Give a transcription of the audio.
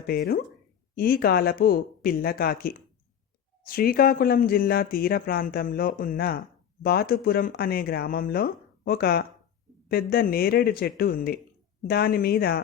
పేరు ఈ కాలపు పిల్లకాకి. శ్రీకాకుళం జిల్లా తీర ప్రాంతంలో ఉన్న బాతుపురం అనే గ్రామంలో ఒక పెద్ద నేరేడు చెట్టు ఉంది. దాని మీద